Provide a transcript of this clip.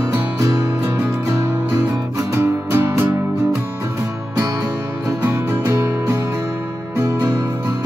(no speech)